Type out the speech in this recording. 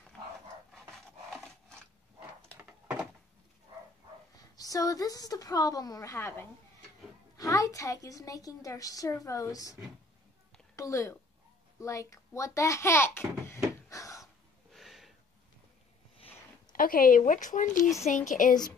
So this is the problem we're having. HighTec is making their servos blue. Like, what the heck? Okay, which one do you think is